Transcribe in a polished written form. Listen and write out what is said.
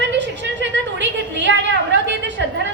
शिक्षण क्षेत्रात उडी घेतली आणि अमरावती येथे श्रद्धानंद.